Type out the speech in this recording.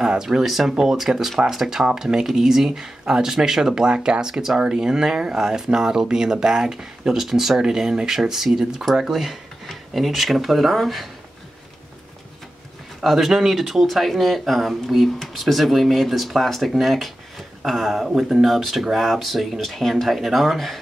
It's really simple. Let's get this plastic top to make it easy. Just make sure the black gasket's already in there. If not, it'll be in the bag. You'll just insert it in, make sure it's seated correctly. And you're just going to put it on. There's no need to tool tighten it. We specifically made this plastic neck with the nubs to grab, so you can just hand tighten it on.